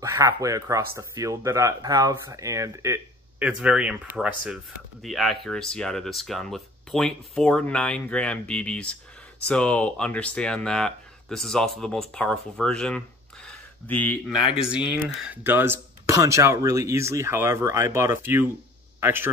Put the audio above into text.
halfway across the field that I have, and it's very impressive, the accuracy out of this gun with 0.49 gram BBs. So understand that this is also the most powerful version. The magazine does punch out really easily. However, I bought a few extra